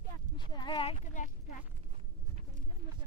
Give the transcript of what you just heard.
Yapmışlar arkadaşlar.